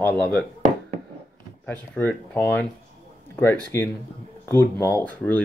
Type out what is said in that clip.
I love it. Passion fruit, pine, Grapeskin, good malt, really